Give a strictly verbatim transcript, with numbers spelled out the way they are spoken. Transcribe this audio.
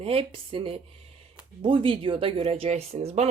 Hepsini bu videoda göreceksiniz. Bana.